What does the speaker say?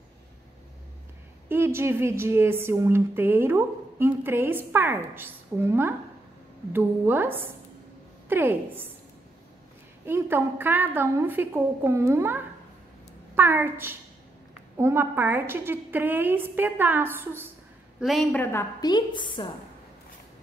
E dividi esse 1 inteiro em três partes. Uma, duas, três. Então, cada um ficou com uma parte. Uma parte de três pedaços. Lembra da pizza?